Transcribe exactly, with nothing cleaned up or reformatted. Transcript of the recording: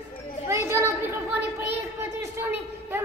Po i donat mikrofoni për jetë për të shtoni.